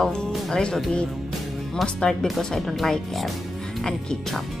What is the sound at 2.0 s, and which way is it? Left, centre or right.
Speech, centre.